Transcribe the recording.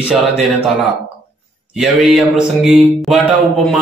इशारा देण्यात आला. यावेळी या प्रसंगी उबाठा.